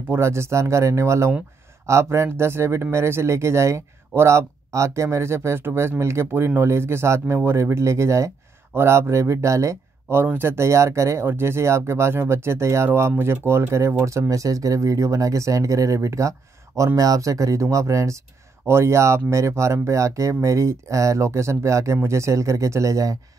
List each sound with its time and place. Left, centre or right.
0.1 s speech: right